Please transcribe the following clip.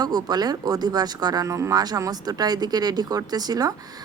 গোপালের অধিবাস করানো। মা সমস্তটা এদিকে রেডি করতেছিল।